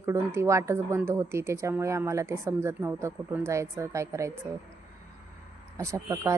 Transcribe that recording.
इकडून ती वाटच बंद होती, त्याच्यामुळे आम्हाला ते समजत नव्हतं कुठून जायचं, काय करायचं. अशा प्रकारे.